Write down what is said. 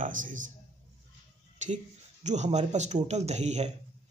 ठीक, जो हमारे पास टोटल दही है।